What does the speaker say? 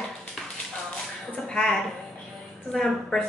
It's a pad. It doesn't have breast.